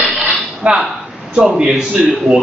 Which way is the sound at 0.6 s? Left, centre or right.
Right.